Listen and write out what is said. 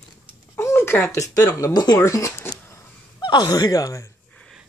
Holy crap, there's spit on the board. Oh my god.